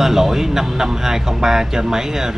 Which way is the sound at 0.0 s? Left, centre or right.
Centre.